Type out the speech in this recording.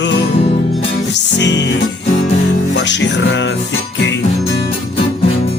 Всі ваші графіки.